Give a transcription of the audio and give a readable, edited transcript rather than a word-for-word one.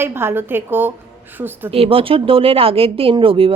ভালো থেকো, সুস্থ থেকো। এবছর দোলের আগের দিন রবিবার।